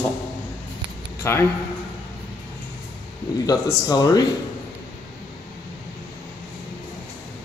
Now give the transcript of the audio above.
Okay. You got the scullery.